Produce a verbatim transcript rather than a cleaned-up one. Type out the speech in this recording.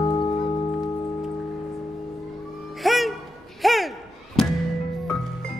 Hey, hey!